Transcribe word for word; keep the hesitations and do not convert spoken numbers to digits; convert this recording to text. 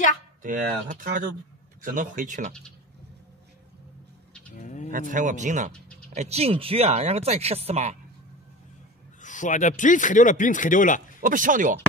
对他，他就只能回去了。还踩我兵呢？哎，进车啊，然后再吃死马。说的兵拆掉了，兵拆掉了，我不想要。